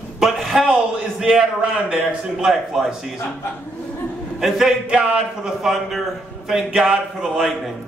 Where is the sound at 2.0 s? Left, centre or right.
Centre.